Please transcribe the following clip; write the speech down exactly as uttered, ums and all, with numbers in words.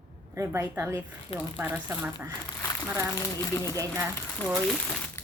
Revitalift, yung para sa mata. Maraming ibinigay na Hoy.